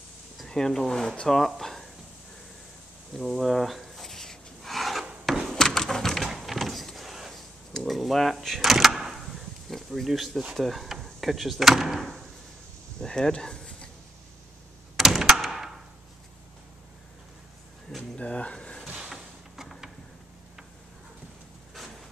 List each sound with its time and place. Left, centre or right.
0.5 s speech: centre
3.3 s rub: centre
5.2 s a sound: centre
5.5 s bird: centre
7.7 s speech: centre
8.5 s door: centre
9.8 s speech: centre
13.0 s speech: centre
15.0 s door: centre
18.1 s a sound: left
18.9 s a sound: centre